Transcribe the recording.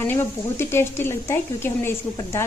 खाने में बहुत ही टेस्टी लगता है क्योंकि हमने इसके ऊपर दाल।